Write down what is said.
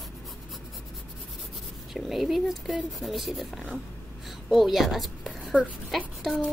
So maybe that's good. Let me see the final. Oh yeah, that's perfecto.